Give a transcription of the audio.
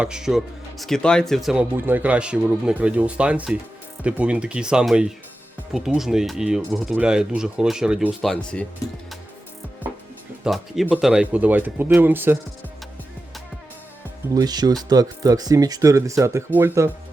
Що з китайців це, мабуть, найкращий виробник радіостанцій. Типу, він такий самий потужний і виготовляє дуже хороші радіостанції. Так, і батарейку давайте подивимося. Ближче ось так. Так, 7,4 вольта.